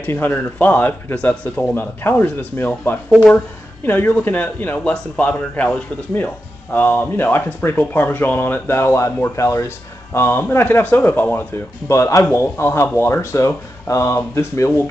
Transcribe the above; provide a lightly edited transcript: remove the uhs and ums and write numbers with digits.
1905, because that's the total amount of calories in this meal, by 4, you know, you're looking at, you know, less than 500 calories for this meal. You know, I can sprinkle Parmesan on it. That'll add more calories. And I could have soda if I wanted to, but I won't. I'll have water. So this meal will